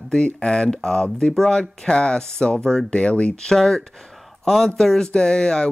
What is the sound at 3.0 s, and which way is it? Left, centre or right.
Speech, left.